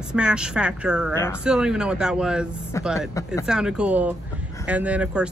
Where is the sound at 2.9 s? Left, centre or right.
Centre.